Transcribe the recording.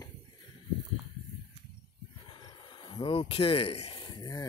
Okay, yeah.